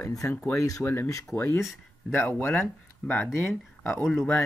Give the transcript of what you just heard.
إنسان كويس ولا مش كويس، ده اولا. بعدين أقول له بقى.